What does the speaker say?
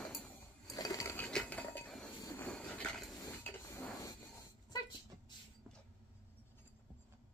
Search.